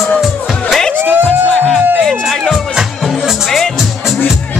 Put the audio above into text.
Bitch, don't touch my hat, bitch. I know it was you, bitch.